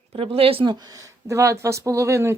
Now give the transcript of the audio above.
Приблизно 2-2,5.